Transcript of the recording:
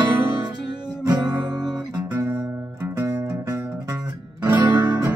Close to me.